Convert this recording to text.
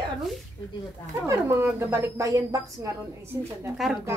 Aron? Pero mga gabalikbayan box ngaron ay sin sanda. Cargo.